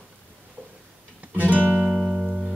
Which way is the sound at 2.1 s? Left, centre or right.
Centre.